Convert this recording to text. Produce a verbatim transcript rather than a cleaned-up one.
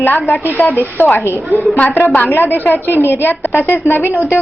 लाख गाठीचा दिसतो आहे. मात्र बांगलादेशाची निर्यात तसेच नवीन उद्योग.